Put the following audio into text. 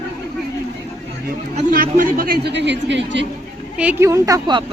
अजून आतमध्ये बघायचं का हेच घ्यायचे? हे घेऊन टाकू आपण.